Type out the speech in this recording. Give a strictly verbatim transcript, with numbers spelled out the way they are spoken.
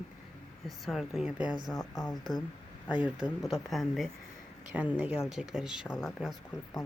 Sardunya beyaz aldığım, ayırdığım. Bu da pembe. Kendine gelecekler inşallah. Biraz kurutma.